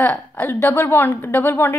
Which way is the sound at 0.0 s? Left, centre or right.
Left.